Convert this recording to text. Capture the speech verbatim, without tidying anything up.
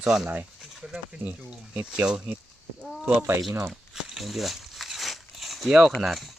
ซ่อนหลาย นี่เห็ดเขียวเห็ด ทั่วไปพี่น้องเห็นดิล่ะ เขียวขนาด